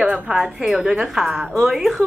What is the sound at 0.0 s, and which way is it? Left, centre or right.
A woman's voice, centre.